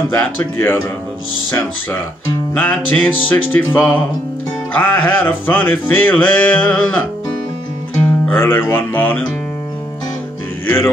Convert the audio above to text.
That together since 1964. I had a funny feeling early one morning it.